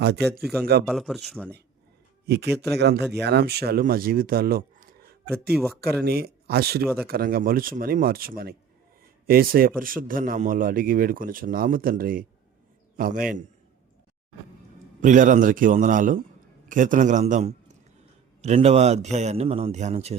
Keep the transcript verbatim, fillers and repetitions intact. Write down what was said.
ఆధ్యాత్మికంగా బలపరచుమని, ఈ కీర్తన గ్రంథ ధ్యానాంశాలు మా జీవితాల్లో ప్రతి ఒక్కరిని ఆశీర్వాదకరంగా మలుచుమని, మార్చుమని ఏసయ్య పరిశుద్ధ నామంలో అడిగి వేడుకొనుచున్నాము తండ్రి, ఆమేన్. ప్రియులారందరికీ వందనాలు. కీర్తన గ్రంథం రెండవ అధ్యాయాన్ని మనం ధ్యానం చేస్తున్నాం.